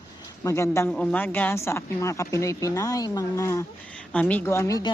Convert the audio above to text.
Magandang umaga sa aking mga kapinoy-Pinay, mga amigo-amiga.